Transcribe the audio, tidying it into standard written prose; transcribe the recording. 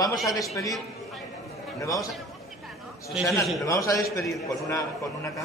Vamos a despedir. Nos vamos a, Susana, nos vamos a despedir con una.